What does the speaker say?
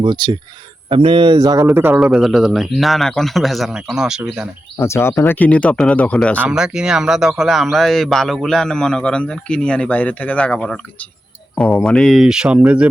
বুঝছি। আপনি জায়গা লইতে কারো ভেজাল টেজাল নাই? না না, কোনো ভেজাল নাই, কোনো অসুবিধা নেই। আচ্ছা, আপনারা কিনে তো আপনারা দখলে আছেন? আমরা কিনি, আমরা দখলে। আমরা এই বালুগুলো আনে মনে করেন যে কিনি আনি বাইরে থেকে জায়গা ভরাট করছি। ও, মানে এই সামনে যে।